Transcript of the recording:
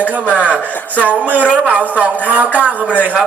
เข้ามาสองมือระเป๋าสองเท้าก้าวเข้ามาเลยครับ